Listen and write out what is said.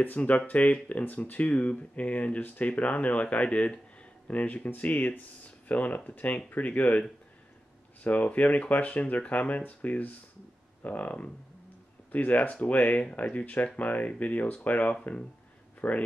Get some duct tape and some tube and just tape it on there like I did. And as you can see, it's filling up the tank pretty good. So if you have any questions or comments, please ask away. I do check my videos quite often for any